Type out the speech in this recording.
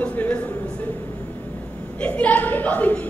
Escrever sobre você? Escreve o que conseguir.